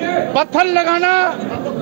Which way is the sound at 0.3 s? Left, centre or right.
Centre.